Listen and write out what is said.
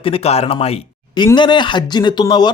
കാരണമായി. ഇങ്ങനെ ഹജ്ജിനെത്തുന്നവർ.